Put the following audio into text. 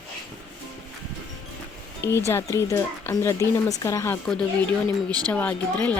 ಈ ಜಾತ್ರೆದು ಅಂದ್ರೆ ನಮಸ್ಕಾರ ಹಾಕೋದು ವಿಡಿಯೋ ನಿಮ್ಗೆ ಇಷ್ಟವಾಗಿದ್ದರೆ.